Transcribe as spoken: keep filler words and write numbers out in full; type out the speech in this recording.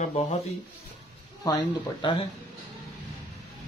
बहुत ही फाइन दुपट्टा है।